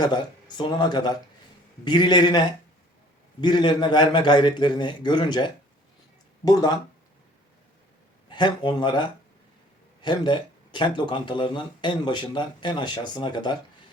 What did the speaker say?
Kadar, sonuna kadar birilerine verme gayretlerini görünce buradan hem onlara hem de kent lokantalarının en başından en aşağısına kadar.